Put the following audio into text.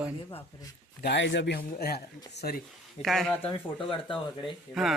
Guys, अभी हम, sorry. काय? आता मी फोटो काढता हकडे.